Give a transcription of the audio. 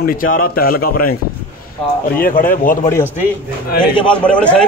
नीचे आ रहा तहलका प्रैंक, और ये खड़े बहुत बड़ी हस्ती, इनके पास बड़े बड़े।